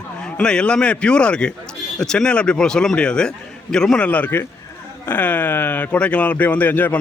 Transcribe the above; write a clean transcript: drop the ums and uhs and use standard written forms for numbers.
ஏன்னா எல்லாமே பியூராக இருக்குது. சென்னையில் அப்படி சொல்ல முடியாது. இங்கே ரொம்ப நல்லா இருக்குது. கொடைக்கானல் அப்படியே வந்து என்ஜாய் பண்ண.